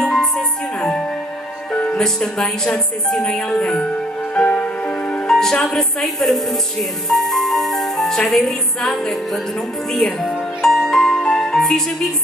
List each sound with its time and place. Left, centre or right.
0.0 s music: centre
1.7 s speech: left
4.4 s music: left
5.2 s a woman's voice: centre
7.1 s music: centre